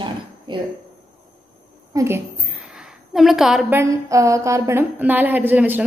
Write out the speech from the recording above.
ആണ് ഇത്. ഓക്കെ, നമ്മൾ കാർബണും 4 ഹൈഡ്രജനും വെച്ചിട്ടാണ്.